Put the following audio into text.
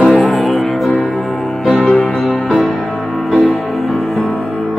(no speech)